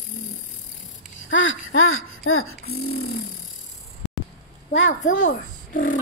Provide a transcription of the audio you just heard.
Ah, ah, ah. Wow, Fillmore.